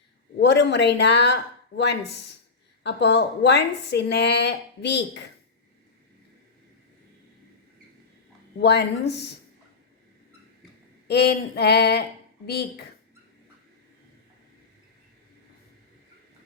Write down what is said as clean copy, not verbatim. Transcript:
ஒரு முறைனா ஒன்ஸ். அப்போ once in a week. Once in a week.